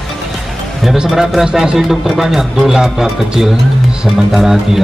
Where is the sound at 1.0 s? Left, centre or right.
Centre.